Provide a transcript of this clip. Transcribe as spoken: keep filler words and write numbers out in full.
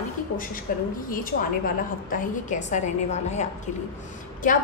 की कोशिश करूंगी ये जो आने वाला हफ्ता है ये कैसा रहने वाला है आपके लिए, क्या।